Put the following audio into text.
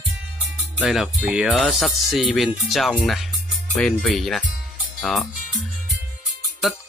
Đây là phía sắt xi bên trong này, bên vỉ này. Đó. Tất